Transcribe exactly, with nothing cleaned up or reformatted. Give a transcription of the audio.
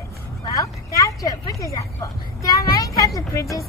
Well, that's what bridges are for. There are many types of bridges.